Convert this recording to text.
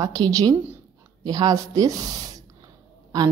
Packaging. It has this and